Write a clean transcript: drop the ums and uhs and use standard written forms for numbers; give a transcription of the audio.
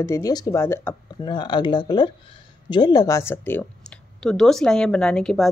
दे दिया, उसके बाद आप अपना अगला कलर जो है लगा सकते हो। तो दो सिलाइयाँ बनाने के बाद।